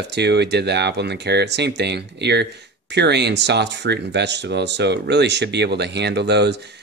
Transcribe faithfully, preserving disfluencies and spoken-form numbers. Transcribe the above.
Too. We did the apple and the carrot, same thing. You're pureeing soft fruit and vegetables, so it really should be able to handle those.